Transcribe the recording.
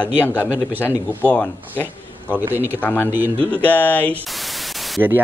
Lagi yang gambir dipisahin di gupon. Oke, kalau gitu ini kita mandiin dulu guys. Jadi